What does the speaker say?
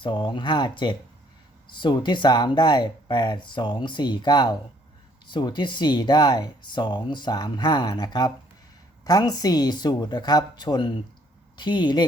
2 5 7 สูตรที่ 3 ได้ 8 2 4 9 สูตรที่ 4 ได้ 2 3 5 นะครับ ทั้ง 4 สูตรนะครับชนที่เลข